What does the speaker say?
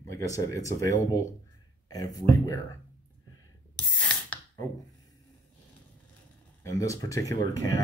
Like I said, it's available everywhere. Oh, and this particular can